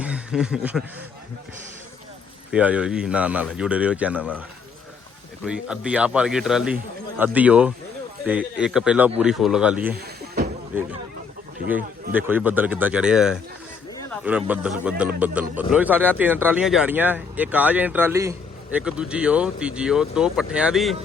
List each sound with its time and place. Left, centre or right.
0.0 s speech: centre
2.5 s speech: centre
5.5 s speech: centre
9.9 s a sound: right
10.7 s speech: centre
12.1 s speech: centre